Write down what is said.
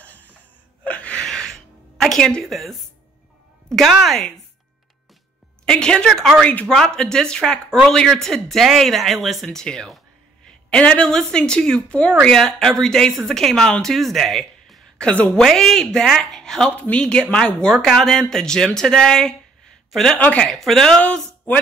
I can't do this. Guys. And Kendrick already dropped a diss track earlier today that I listened to. And I've been listening to Euphoria every day since it came out on Tuesday. Because the way that helped me get my workout in at the gym today, for those,